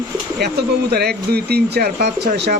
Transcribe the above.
এত কবুতর, 1 2 3 4 5 6 7।